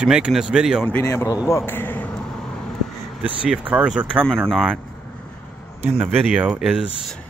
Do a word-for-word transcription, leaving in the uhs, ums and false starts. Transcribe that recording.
Making this video and being able to look to see if cars are coming or not in the video is